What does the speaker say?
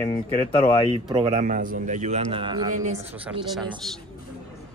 En Querétaro hay programas donde ayudan a nuestros artesanos.